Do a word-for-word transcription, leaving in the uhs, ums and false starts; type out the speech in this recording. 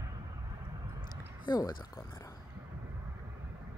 Jó ez a kamera.